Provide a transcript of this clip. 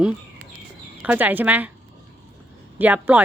เข้าใจใช่ไหม อย่าปล่อย